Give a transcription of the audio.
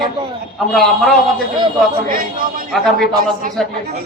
আমরাও আমাদের জন্য দোয়া করবেন। আগামী বাংলাদেশ।